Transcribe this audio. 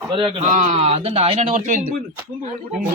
ആ, അതുണ്ട്. അതിനാണ് കുറച്ച് വലുത്.